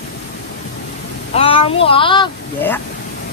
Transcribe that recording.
Amo ah. Yeah.